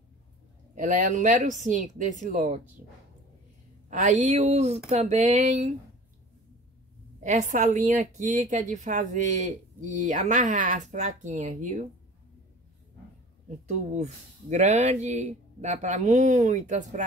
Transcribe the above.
Ela é a número 5 desse lote. Aí uso também essa linha aqui, que é de fazer, de amarrar as plaquinhas, viu? Um tubo grande, dá para muitas.